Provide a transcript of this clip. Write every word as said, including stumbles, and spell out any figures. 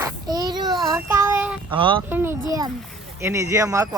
હીરું હકાવે. હા. એની જેમ. એની જેમ હાંકવા.